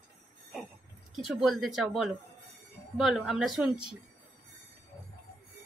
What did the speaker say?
কিছু বলতে চাও বলো, বলো, আমরা শুনছি।